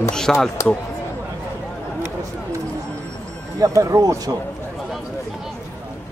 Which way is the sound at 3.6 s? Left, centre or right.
Right.